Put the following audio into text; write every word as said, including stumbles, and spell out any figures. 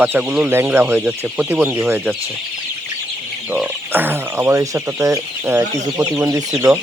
বাচ্চাগুলো ল্যাংড়া হয়ে যাচ্ছে, প্রতিবন্ধী হয়ে যাচ্ছে। তো আমার এই সাথে কিছু প্রতিবন্ধী ছিল।